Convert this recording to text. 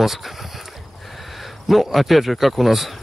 Воск. Ну, опять же, как у нас.